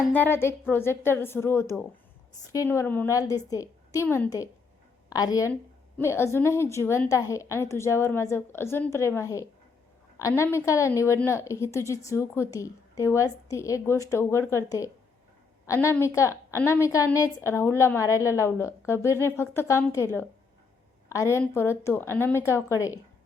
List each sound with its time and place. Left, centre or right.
0.0 s a woman's voice: centre
21.1 s a woman's voice: centre